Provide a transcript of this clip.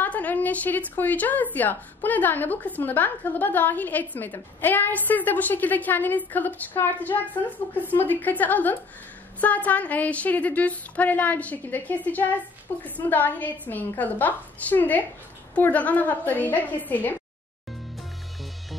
Zaten önüne şerit koyacağız ya. Bu nedenle bu kısmını ben kalıba dahil etmedim. Eğer siz de bu şekilde kendiniz kalıp çıkartacaksanız bu kısmı dikkate alın. Zaten şeridi düz paralel bir şekilde keseceğiz. Bu kısmı dahil etmeyin kalıba. Şimdi buradan ana hatlarıyla keselim.